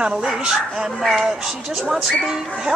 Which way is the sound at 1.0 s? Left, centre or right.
Centre.